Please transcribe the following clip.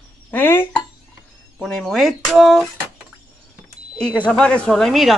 ¿Eh? Ponemos esto y que se apague sola. Y mira.